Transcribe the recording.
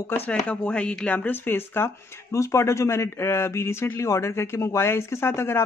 Focus रहेगा वो है ये ग्लैमरस फेस का लूज पाउडर जो मैंने अभी रिसेंटली ऑर्डर करके मंगवाया। इसके साथ अगर आप